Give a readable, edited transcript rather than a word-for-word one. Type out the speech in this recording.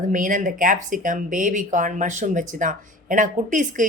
மெயினாக இந்த capsicum, baby corn, mushroom வச்சு தான். ஏன்னா குட்டீஸ்க்கு